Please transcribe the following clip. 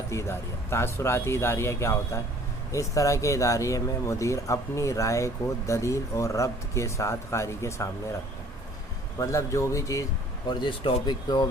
इदारिया। तास्सुराती इदारिया क्या होता है? इस तरह के इदारिये में मुदीर अपनी राय को दलील और रब्त के साथ कारी के सामने रखता है। मतलब जो भी चीज़ और जिस टॉपिक पे वो।